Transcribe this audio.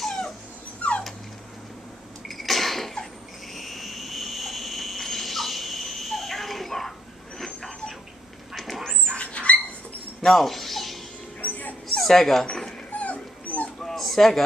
No. Sega. Sega.